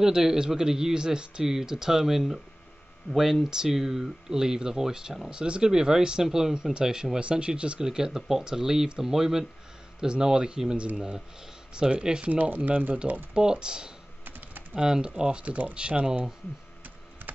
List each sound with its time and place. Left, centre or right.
0.0 s speech: centre
7.8 s speech: centre
9.9 s speech: right
12.3 s speech: right
12.9 s speech: right
14.2 s typing: right
14.8 s speech: right
15.4 s speech: right